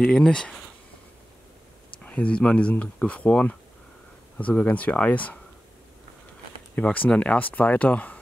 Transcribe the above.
Hier ähnlich. Hier sieht man, die sind gefroren. Da ist sogar ganz viel Eis. Die wachsen dann erst weiter,